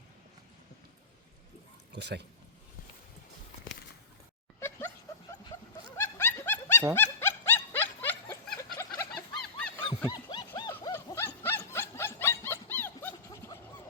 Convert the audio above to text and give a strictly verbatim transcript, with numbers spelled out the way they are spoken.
Кусай. Що?